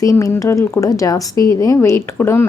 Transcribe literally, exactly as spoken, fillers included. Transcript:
Mineral ಕೂಡ ಜಾಸ್ತಿ ಇದೆ, ವೆಯ್ಟ್ ಕೂಡ.